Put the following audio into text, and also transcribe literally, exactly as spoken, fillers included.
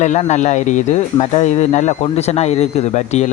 எல்லாம் நல்லா எரியுது. மற்ற இது நல்ல கண்டிஷனாக இருக்குது பேட்டரி.